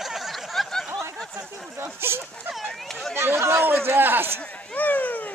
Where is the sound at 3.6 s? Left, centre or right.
Right.